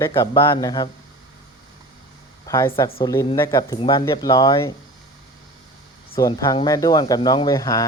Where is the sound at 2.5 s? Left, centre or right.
Centre.